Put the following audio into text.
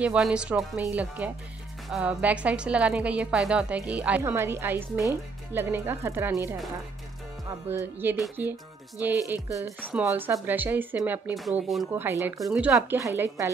ये one stroke में ही लग गया है। बैक साइड से लगाने का ये फ़ायदा होता है कि हमारी आइज़ में लगने का ख़तरा नहीं रहता। अब ये देखिए, ये एक स्मॉल सा ब्रश है, इससे मैं अपनी ब्रो बोन को हाईलाइट करूँगी। जो आपके हाईलाइट।